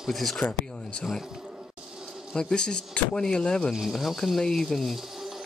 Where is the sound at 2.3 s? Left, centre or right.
Left.